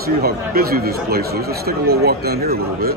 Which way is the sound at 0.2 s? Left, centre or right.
Right.